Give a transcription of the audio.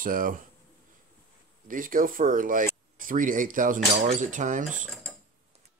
So these go for like $3,000 to $8,000 at times.